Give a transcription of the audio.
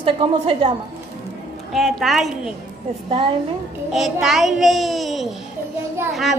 ¿Usted cómo se llama? Etaile. Styling. Etaile.